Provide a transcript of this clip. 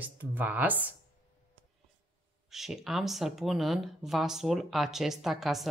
Vas și am să-l pun în vasul acesta ca să